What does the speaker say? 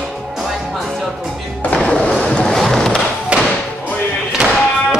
Давай, Диман, Circle Pit.